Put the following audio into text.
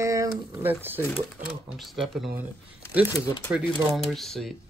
And let's see what, oh, I'm stepping on it. This is a pretty long receipt.